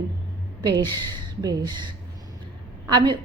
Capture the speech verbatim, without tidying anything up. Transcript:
বেশ বেশ, আমি।